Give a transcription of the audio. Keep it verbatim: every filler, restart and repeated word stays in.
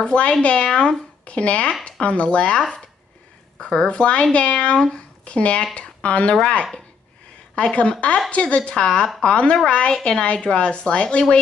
Line down, connect on the left, curve line down, connect on the right. I come up to the top on the right and I draw a slightly wavy